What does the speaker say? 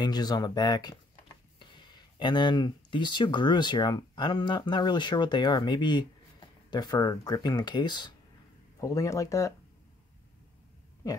Hinges on the back. And then these two grooves here, I'm not really sure what they are. Maybe they're for gripping the case, holding it like that. Yeah.